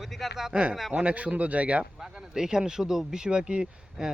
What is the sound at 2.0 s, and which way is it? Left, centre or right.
Speech, centre.